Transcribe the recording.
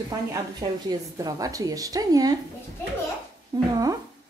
Czy pani Adusia już jest zdrowa, czy jeszcze nie? Jeszcze nie. No.